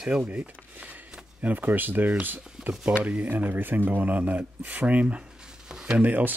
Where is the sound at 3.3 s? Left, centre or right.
Right.